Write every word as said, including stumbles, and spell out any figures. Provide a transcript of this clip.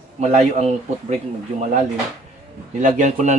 Malayo ang foot brake, medyo malalim. Nilagyan ko na.